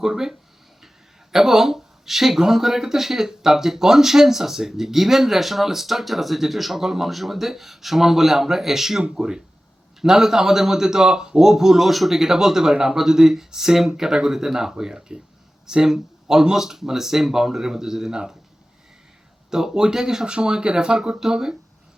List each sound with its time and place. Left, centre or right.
0.0 s speech: centre
19.5 s speech: centre